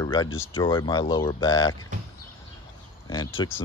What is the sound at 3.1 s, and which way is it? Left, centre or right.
Speech, centre.